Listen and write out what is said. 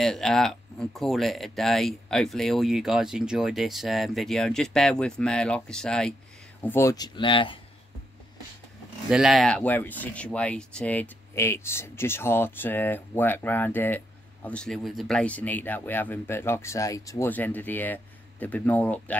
At that and call it a day. Hopefully all you guys enjoyed this video, and just bear with me, like I say, unfortunately the layout where it's situated, it's just hard to work around it, obviously with the blazing heat that we're having. But like I say, towards the end of the year there'll be more updates.